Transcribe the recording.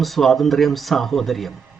സ്വാതന്ത്ര്യം, സാഹോദര്യം.